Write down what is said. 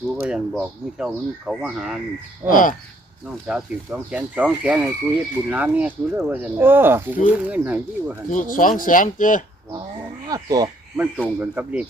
สูว่าซั่นบอกมื้อเช้ามันเขามาหานี่ เออ น้องสาวถืก 200,000 200,000 ให้กูเฮ็ดบุญหาแม่กูเด้อว่าซั่น เออ กูบ่มีเงินให้ที่ว่าซั่น ถืก 200,000 เจ้ ตัว มันตรงกันกับเลข